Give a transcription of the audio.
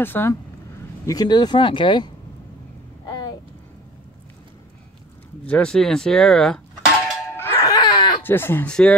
Son. You can do the front, okay? Jesse and Sierra. Jesse and Sierra.